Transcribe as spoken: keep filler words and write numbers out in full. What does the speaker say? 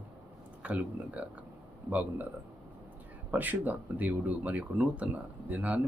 కలుగునుగాక. బాగున్నారా? పరిశుద్ధాత్మ దేవుడు మరి ఒక నూతన దినాన్ని.